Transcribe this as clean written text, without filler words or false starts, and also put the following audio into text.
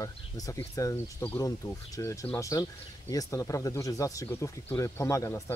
Wysokich cen, czy to gruntów, czy maszyn. Jest to naprawdę duży zastrzyk gotówki, który pomaga na start.